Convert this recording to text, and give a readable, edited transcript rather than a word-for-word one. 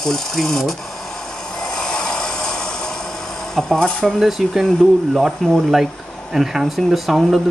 Full screen mode. Apart from this, you can do a lot more, like enhancing the sound of the